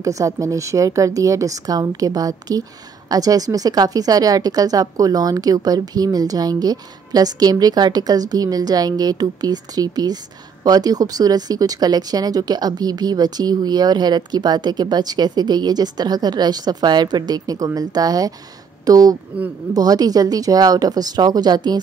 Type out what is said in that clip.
के साथ मैंने शेयर कर दी है डिस्काउंट के बाद की। अच्छा, इसमें से काफ़ी सारे आर्टिकल्स आपको लॉन के ऊपर भी मिल जाएंगे, plus cambric articles भी मिल जाएंगे, 2 पीस 3 पीस। बहुत ही खूबसूरत सी कुछ कलेक्शन है जो कि अभी भी बची हुई है और हैरत की बात है कि बच कैसे गई है। जिस तरह का रश सफ़ायर पर देखने को मिलता है तो बहुत ही जल्दी जो है out of stock हो जाती हैं।